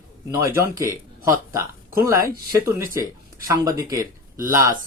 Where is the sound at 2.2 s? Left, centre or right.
Right.